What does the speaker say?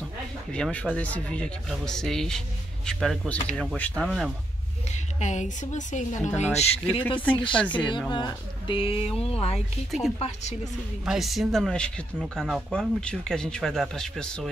E viemos fazer esse vídeo aqui pra vocês. Espero que vocês estejam gostando, né, amor? É, e se você ainda não é inscrito, o que tem que fazer, meu amor? Dê um like e compartilhe esse vídeo. Mas se ainda não é inscrito no canal, qual é o motivo que a gente vai dar para as pessoas?